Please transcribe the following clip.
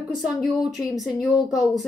Focus on your dreams and your goals.